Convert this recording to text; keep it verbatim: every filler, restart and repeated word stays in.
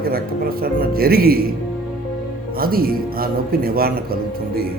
రక్త ప్రసరణ జరిగి అది ఆ నొప్పి నివారణ కలుగుతుంది.